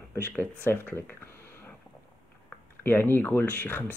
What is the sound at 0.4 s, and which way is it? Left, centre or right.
Speech, left.